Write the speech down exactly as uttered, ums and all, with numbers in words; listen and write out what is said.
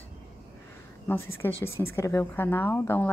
Não se esqueça de se inscrever no canal, dar um like.